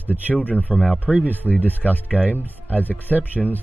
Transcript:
The children from our previously discussed games as exceptions.